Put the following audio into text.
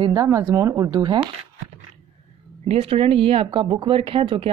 पसंदीदा मज़मून उर्दू है। Dear student, ये आपका बुक वर्क है जो कि।